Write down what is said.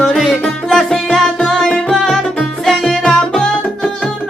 রে যাসিয়া জৈবন সেংরা বন্ধু।